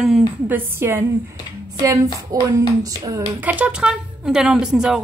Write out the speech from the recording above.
Ein bisschen Senf und Ketchup dran und dann noch ein bisschen saure.